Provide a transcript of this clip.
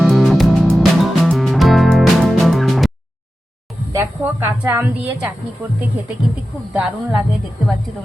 দেখো কাঁচা আম দিয়ে চাটনি করতে খেতে কিন্তু খুব দারুণ লাগে, দেখতে পাচ্ছ।